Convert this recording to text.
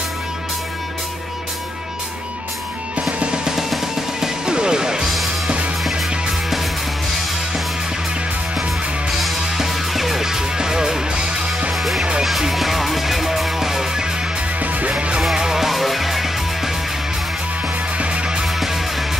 Here she comes. Here she comes, come on. Yeah, come on.